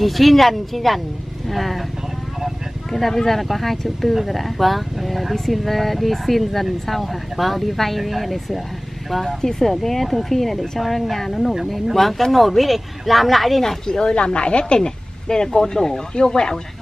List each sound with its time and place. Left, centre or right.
0.0 s speech: centre
2.9 s speech: centre
13.6 s speech: centre
14.0 s speech: left; by 16.0 s centre
16.2 s speech: left